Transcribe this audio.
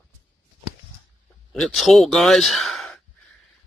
Let's haul, guys.